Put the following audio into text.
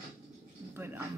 But I'm